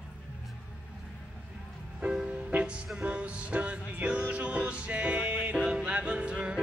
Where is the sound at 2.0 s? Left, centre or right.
Centre.